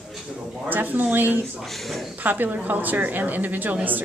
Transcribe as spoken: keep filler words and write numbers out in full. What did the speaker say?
Definitely popular culture and individual history.